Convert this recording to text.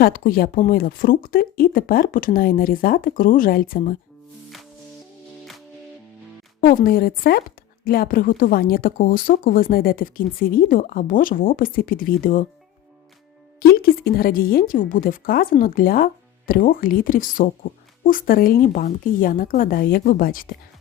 Спочатку я помила фрукти і тепер починаю нарізати кружельцями. Повний рецепт для приготування такого соку ви знайдете в кінці відео або ж в описі під відео. Кількість інгредієнтів буде вказано для 3 літрів соку. У стерильні банки я накладаю, як ви бачите,